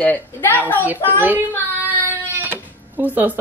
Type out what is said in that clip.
That I was gifted with. Who's so